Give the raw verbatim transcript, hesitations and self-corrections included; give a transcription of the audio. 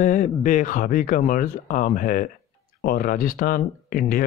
बेख्वाबी का मर्ज़ आम है और राजस्थान इंडिया।